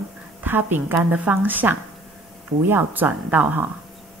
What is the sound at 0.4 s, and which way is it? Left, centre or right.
A woman's voice, right.